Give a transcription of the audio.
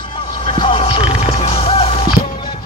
Must become true. So let